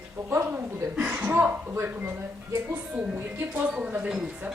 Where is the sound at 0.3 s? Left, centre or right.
Right.